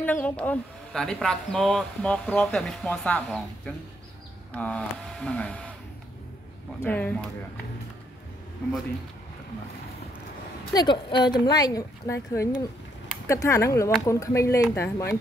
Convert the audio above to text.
នឹងបងប្អូន តែនេះប្រើថ្មគ្រាប់តែមានថ្មសាកផងអញ្ចឹងហ្នឹងហើយមកថ្មវាមើលទី នេះក៏ចម្លែកខ្ញុំដែរឃើញខ្ញុំគិតថាហ្នឹងរបស់កូនក្មេងលេងតាមក។